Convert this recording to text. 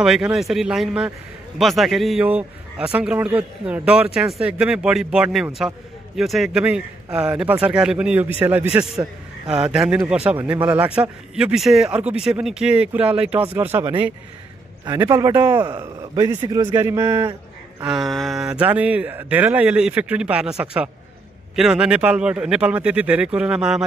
नभइकन यसरी लाइनमा बस्दाखेरि यो सङ्क्रमणको डर चान्स चाहिँ एकदमै बढी बढ्ने हुन्छ। यो चाहिँ एकदमै नेपाल सरकारले पनि यो विषयलाई विशेष ध्यान दिनुपर्छ भन्ने मलाई लाग्छ। यो विषय अर्को विषय पनि के कुरालाई टच गर्छ भने नेपालबाट वैदेशिक रोजगारीमा जाने धेरैलाई यसले इफेक्ट पनि पार्न सक्छ। किन भन्दा नेपालमा त्यति धेरै कोरोना महामारी।